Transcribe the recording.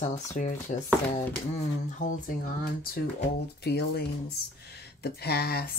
So Spirit just said, holding on to old feelings, the past.